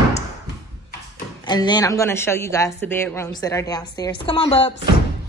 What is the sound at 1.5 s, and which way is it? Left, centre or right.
A woman's voice, centre.